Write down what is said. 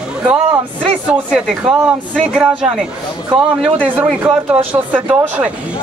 Hvala vam svi susjedi, hvala vam svi građani, hvala vam ljudi iz drugih kvartova što ste došli.